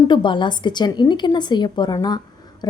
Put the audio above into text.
To Bala's kitchen. இன்றைக்கி என்ன செய்ய போகிறோன்னா,